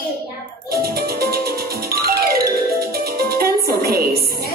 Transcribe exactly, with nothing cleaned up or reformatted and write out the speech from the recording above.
Pencil case.